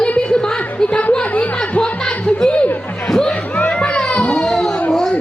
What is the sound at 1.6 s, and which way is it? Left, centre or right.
Music, left.